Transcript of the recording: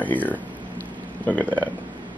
Here. Look at that.